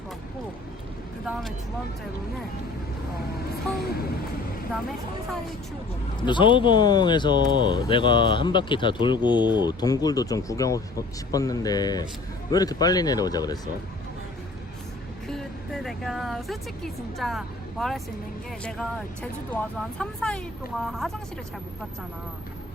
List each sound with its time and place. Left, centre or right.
1.2 s speech: centre
4.7 s speech: centre
6.1 s speech: centre
15.3 s speech: centre